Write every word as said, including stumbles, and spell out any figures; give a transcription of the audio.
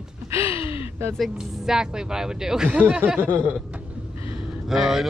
That's exactly what I would do. Uh, I know.